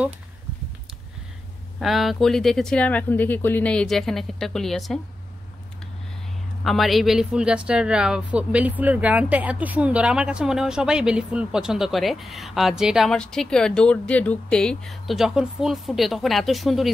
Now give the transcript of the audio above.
কলি দেখেছিলাম, এখন দেখি কলি নাই। এই যে এখানে একটা কলি আছে। আমার এই বেলি ফুল গাছটার বেলি ফুলের গ্রানটা এত সুন্দর, আমার কাছে মনে হয় সবাই বেলি ফুল পছন্দ করে। আর যেটা আমার ঠিক ডোর দিয়ে ঢুকতেই তো যখন ফুল ফুটে তখন এত সুন্দর।